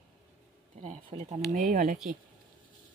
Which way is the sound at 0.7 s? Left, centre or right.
Right.